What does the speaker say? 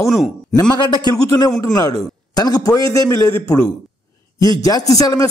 అవును, నిమ్మగడ్డ కిలుకుతూనే ఉంటున్నాడు. తనకు పోయేదేమీ లేదిప్పుడు. ఈ జాస్తి చలమేశ్వర్.